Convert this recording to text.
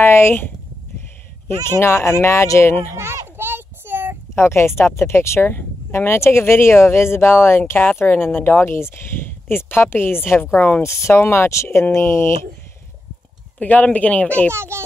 You cannot imagine. Okay, stop the picture. I'm going to take a video of Isabella and Catherine and the doggies. These puppies have grown so much in the... We got them beginning of April.